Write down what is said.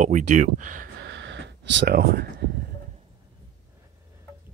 What we do. So.